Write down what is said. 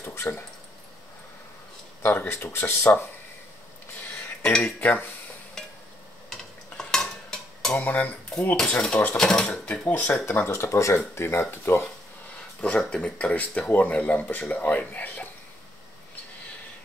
Tarkistuksessa. Elikkä tuommoinen 16%, 6-17% näytti tuo prosenttimittari sitten huoneen lämpöiselle aineelle.